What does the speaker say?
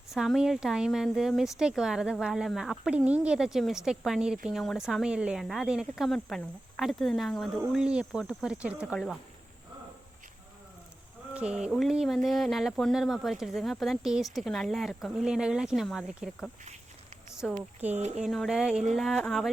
சமையல் டைம் வந்து மிஸ்டேக் வர்றது வழமை. அப்படி நீங்கள் ஏதாச்சும் மிஸ்டேக் பண்ணியிருப்பீங்க உங்களோட சமையல் இல்லையாண்டா அதை எனக்கு கமெண்ட் பண்ணுங்கள். அடுத்தது நாங்கள் வந்து உள்ளியை போட்டு பொரிச்சு எடுத்துக்கொள்வோம். ஓகே, உள்ளி வந்து நல்லா பொன்னிறமாக பொரிச்சு எடுத்துக்கோங்க. அப்போ தான் டேஸ்ட்டுக்கு நல்லா இருக்கும். இல்லைன்னா இலகின மாதிரி இருக்கும். ஸோ ஓகே, என்னோடய எல்லா அவல்.